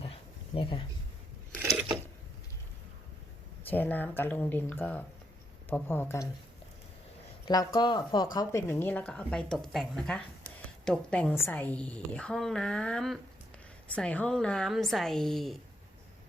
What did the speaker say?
เนี่ยค่ะ แช่น้ำกับลงดินก็ พอๆกัน เราก็พอเขาเป็นอย่างนี้แล้วก็เอาไปตกแต่งนะคะ ตกแต่งใส่ ห้องน้ำ ใส่ห้องน้ำใส่